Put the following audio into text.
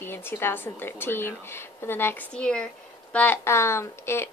In 2013 for the next year. But it